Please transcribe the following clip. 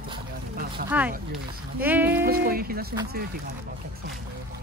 とかであれば、はい。用意します。もしこういう日差しの強い日があれば、お客様のご要望。